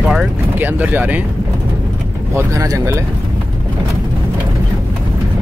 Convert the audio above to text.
Park के अंदर जा रहे हैं, बहुत घना जंगल है।